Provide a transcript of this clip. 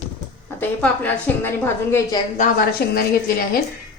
आता हे पहा, आपल्याला शेंगदाणे भाजून घ्यायचे आहेत. 10-12 शेंगदाणे घेतलेले आहेत.